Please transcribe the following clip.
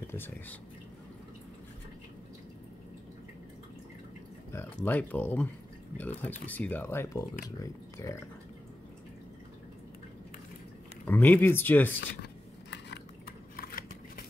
At this ace. That light bulb, the other place we see that light bulb is right there. Or maybe it's just